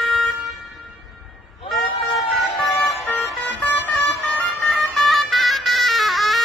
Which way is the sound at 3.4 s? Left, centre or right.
Left.